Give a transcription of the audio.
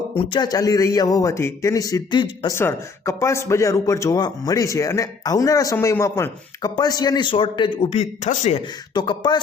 ઊંચા ચાલી રહ્યા હોવાથી તેની સીધી જ અસર કપાસ બજાર ઉપર જોવા મળી છે અને આવનારા સમયમાં પણ કપાસિયાની શોર્ટેજ ઊભી થશે તો કપાસ.